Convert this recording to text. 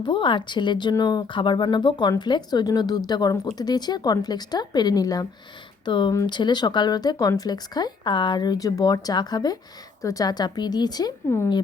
আর ছেলের জন্য খাবার বানাবো কর্নফ্লেক্স, ওই জন্য দুধটা গরম করতে দিয়েছি আর কর্নফ্লেক্সটা পেরে নিলাম। তো ছেলে সকালবেলাতে কর্নফ্লেক্স খায়, আর ওই যে বর চা খাবে, তো চা চাপিয়ে দিয়েছি।